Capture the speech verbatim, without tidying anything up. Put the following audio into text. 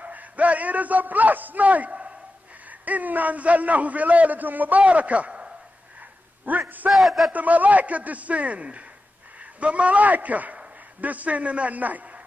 That it is a blessed night. Inna anzalnahu fi laylatin mubarakah. Said that the Malaika descend. The Malaika descend in that night.